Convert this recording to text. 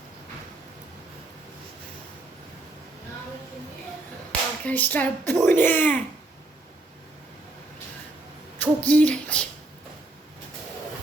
Arkadaşlar bu ne? Çok iğrenç.